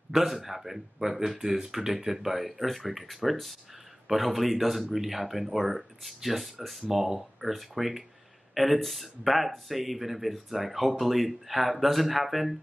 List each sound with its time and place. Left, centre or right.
0.1 s speech: centre
1.3 s speech: right
1.6 s speech: centre